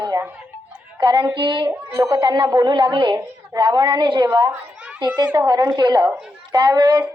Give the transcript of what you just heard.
कारण की लोक त्यांना बोलू लागले. रावणाने जेव्हा सीतेचं हरण केलं त्यावेळेस.